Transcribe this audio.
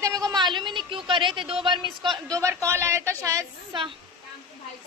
मेरे को मालूम ही नहीं क्यों करे थे। दो बार मिस कॉल, दो बार कॉल आया था शायद।